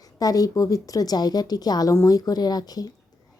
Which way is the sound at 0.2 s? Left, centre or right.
Left.